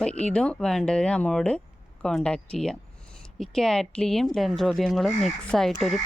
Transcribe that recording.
അപ്പോൾ ഇതും വേണ്ടവർ നമ്മളോട് കോണ്ടാക്ട് ചെയ്യാം. ഈ കാറ്റ്ലിയും ഡെൻഡ്രോബിയങ്ങളും മിക്സായിട്ടൊരു